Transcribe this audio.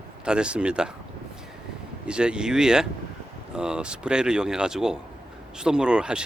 다 됐습니다. 이제 이 위에 스프레이를 이용해 가지고 수돗물을 할.